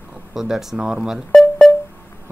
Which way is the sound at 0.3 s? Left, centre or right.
Centre.